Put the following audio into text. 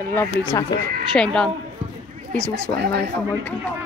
A lovely tackle. Shane Dunn. He's also on live from Woking.